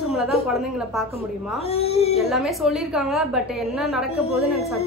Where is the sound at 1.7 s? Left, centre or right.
Centre.